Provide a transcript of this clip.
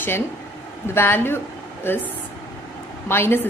The value is minus.